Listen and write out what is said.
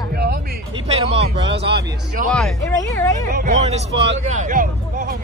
Yo, homie. He paid him off, bro. That's obvious. Why? Hey, right here, right here. Boring as fuck. Yo.